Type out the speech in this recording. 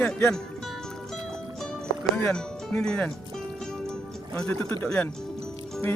Yan. Kurang Yan. Ini nih Yan. Oh, tutut Yan. Nih.